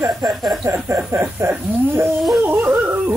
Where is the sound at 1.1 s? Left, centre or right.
Right.